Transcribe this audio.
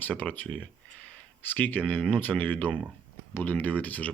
Все працює. Скільки, ну, це невідомо. Будемо дивитися вже.